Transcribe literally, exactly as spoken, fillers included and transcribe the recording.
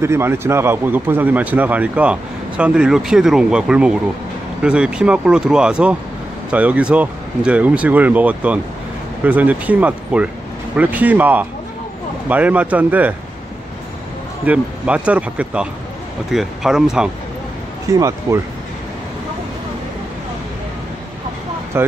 들이 많이 지나가고 높은 사람들이 많이 지나가니까 사람들이 일로 피해 들어온 거야, 골목으로. 그래서 이 피맛골로 들어와서 자, 여기서 이제 음식을 먹었던, 그래서 이제 피맛골. 원래 피마 말마자인데 이제 마자로 바뀌었다. 어떻게 발음상 피맛골. 자.